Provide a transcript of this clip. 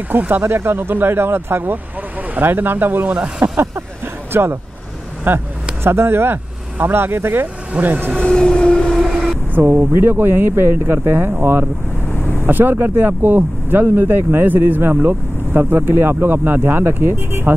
খুব তাড়াতাড়ি একটা নতুন রাইডে আমরা থাকবো, রাইডের নামটা বলবো না। চলো, হ্যাঁ সাবধানে যাবো। হ্যাঁ, আমরা আগে থেকে ঘুরে নিচ্ছি। तो वीडियो को यहीं पे एंड करते हैं और अश्योर करते हैं आपको जल्द मिलते हैं एक नए सीरीज़ में हम लोग। तब तक के लिए आप लोग अपना ध्यान रखिए।